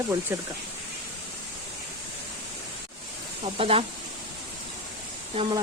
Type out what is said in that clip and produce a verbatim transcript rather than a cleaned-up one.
പൊളിച്ചെടുക്കാം. അപ്പൊ ദാ നമ്മൾ.